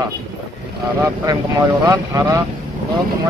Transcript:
Arah tren Kemayoran, arah ke Kemayoran.